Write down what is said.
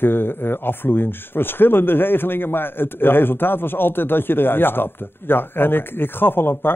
Afvloeiings... Verschillende regelingen, maar het resultaat was altijd dat je eruit stapte. Ja, en ik gaf al een paar.